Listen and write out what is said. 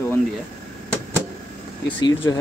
On दिया है। ये सीट जो है।